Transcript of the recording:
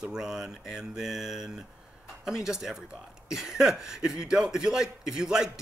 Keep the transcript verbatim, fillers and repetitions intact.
The run, and then, I mean, just everybody. If you don't, if you like, if you like.